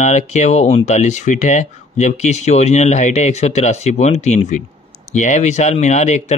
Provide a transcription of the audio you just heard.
रखी है वो 39 फीट है, जबकि इसकी ओरिजिनल हाइट है 183.3 फीट। यह विशाल मीनार एक तरफ।